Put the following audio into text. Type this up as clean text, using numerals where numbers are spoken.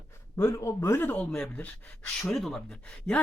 Böyle de olmayabilir. Şöyle de olabilir. Yani